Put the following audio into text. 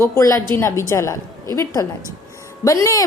ગોકુળનાથજીના બીજા લાલ એ વિઠ્ઠલનાથજી. બંને.